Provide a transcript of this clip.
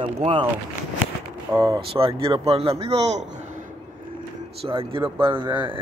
Ground. So I get up on that, amigo. So I get up under there.